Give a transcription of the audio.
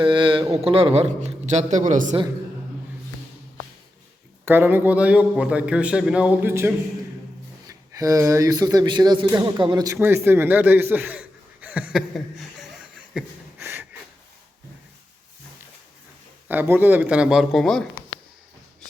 Okullar var. Cadde burası. Karanlık oda yok burada. Köşe bina olduğu için Yusuf da bir şeyler söylüyor ama kamera çıkmayı istemiyor. Nerede Yusuf? Ha, burada da bir tane balkon var.